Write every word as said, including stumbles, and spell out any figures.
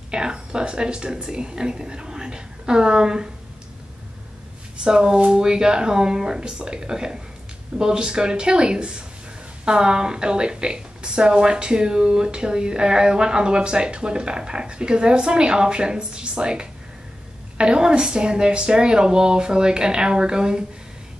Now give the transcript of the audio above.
Yeah, plus I just didn't see anything that I wanted. Um, so we got home, we're just like, okay, we'll just go to Tilly's um, at a later date. So I went to Tilly's, I went on the website to look at backpacks because they have so many options. Just like, I don't want to stand there staring at a wall for like an hour going,